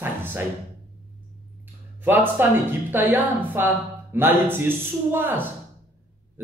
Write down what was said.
Fahizay. Fa tsy tany Egypta ihany fa na i Jesoa aza.